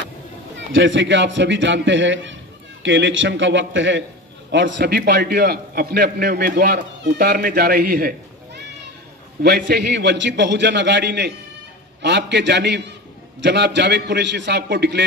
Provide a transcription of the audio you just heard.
जैसे कि आप सभी जानते हैं कि इलेक्शन का वक्त है और सभी पार्टियां अपने अपने उम्मीदवार उतारने जा रही है, वैसे ही वंचित बहुजन आघाड़ी ने आपके जानिब जनाब जावेद कुरैशी साहब को डिक्लेयर।